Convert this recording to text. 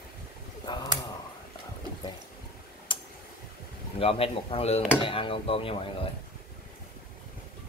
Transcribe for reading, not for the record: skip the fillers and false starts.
Ok. Gom hết một tháng lương để ăn con tôm nha mọi người.